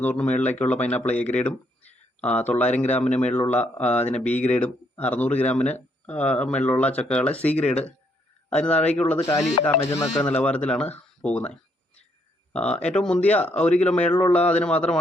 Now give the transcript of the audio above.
200-ന് മേളിലേക്കുള്ള pineapple A ഗ്രേഡും, 900 ഗ്രാമിന് മേളിലുള്ള അതിന് B ഗ്രേഡും, 600 ഗ്രാമിന് മേളിലുള്ള ചക്കകളെ സി ഗ്രേഡ്, അതിന് താഴേക്കുള്ളത് കാലി ഡാമേജ് എന്നൊക്കെ നിലവാരത്തിലാണ് പോകുന്നത്. ഏറ്റവും മുന്തിയ 1 കിലോ മേളിലുള്ള അതിന് മാത്രമാണ്.